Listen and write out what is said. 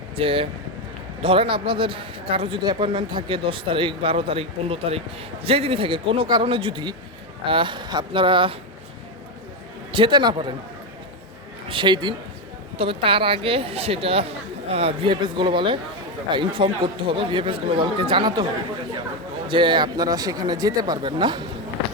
যে ধরেন আপনাদের কারো যদি অ্যাপয়েন্টমেন্ট থাকে 10 তারিখ, 12 তারিখ, 15 তারিখ, যেই দিনই থাকে, কোনো কারণে যদি আপনারা যেতে না পারেন সেই দিন, তবে তার আগে সেটা ভিএফএস গ্লোবালে ইনফর্ম করতে হবে, ভিএফএস গ্লোবালকে জানাতে হবে যে আপনারা সেখানে যেতে পারবেন না।